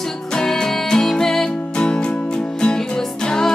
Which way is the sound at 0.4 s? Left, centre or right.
Centre.